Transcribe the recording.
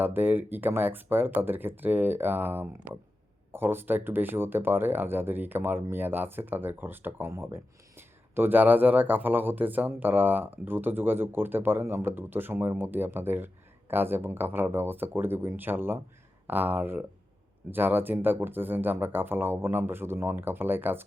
যাদের ইকামা এক্সপায়ার তাদের ক্ষেত্রে খরচটা একটু বেশি হতে পারে, আর যাদের ইকামার মেয়াদ আছে তাদের খরচটা কম হবে। তো যারা যারা কাফালা হতে চান তারা দ্রুত যোগাযোগ করতে পারেন, আমরা দ্রুত সময়ের মধ্যে আপনাদের কাজ এবং কাফালার ব্যবস্থা করে দেবো ইনশাআল্লাহ। আর যারা চিন্তা করতেছেন যে আমরা কাফালা হব না, আমরা শুধু নন কাফালায় কাজ